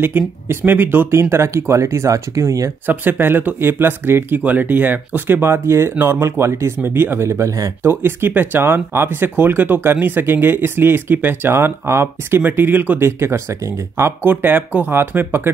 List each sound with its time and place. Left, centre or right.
0.0 s speech: right
2.9 s speech: right
7.8 s speech: right
13.2 s speech: right
14.2 s speech: right